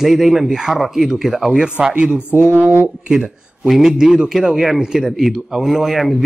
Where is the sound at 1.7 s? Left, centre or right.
Right.